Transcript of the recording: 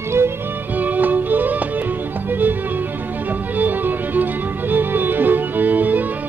(no speech)